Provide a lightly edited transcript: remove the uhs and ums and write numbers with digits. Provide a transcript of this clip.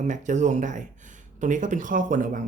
แม็กจะร่วงได้ ตรงนี้ก็เป็นข้อควรระวัง